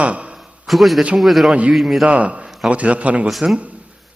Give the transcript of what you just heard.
그것이 내 천국에 들어간 이유입니다. 라고 대답하는 것은